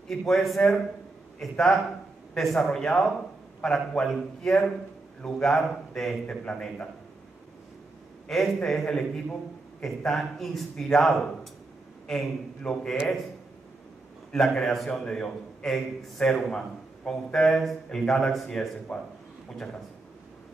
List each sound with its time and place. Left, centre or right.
0.1 s a man's voice: centre
1.6 s a man's voice: centre
2.8 s a man's voice: centre
6.2 s a man's voice: left
8.3 s a man's voice: centre
14.3 s a man's voice: centre
17.8 s a man's voice: centre